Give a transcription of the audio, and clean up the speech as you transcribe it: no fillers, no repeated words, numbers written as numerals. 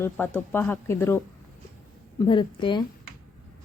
ಸ್ವಲ್ಪ ತುಪ್ಪ ಹಾಕಿದರೂ ಬರುತ್ತೆ.